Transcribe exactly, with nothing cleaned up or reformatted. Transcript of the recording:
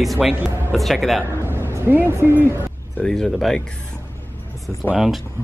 Swanky. Let's check it out. It's fancy. So these are the bikes. This is lounge.